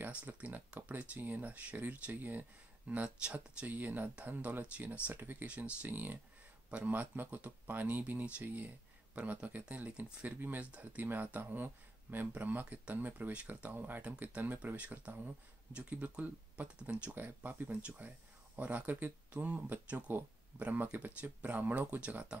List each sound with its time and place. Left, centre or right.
0.0 s a sound: right
0.3 s speech: right
2.9 s speech: centre
3.6 s speech: right
22.0 s speech: centre